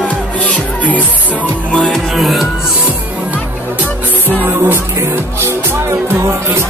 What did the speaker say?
I should be somewhere else. I thought I would catch.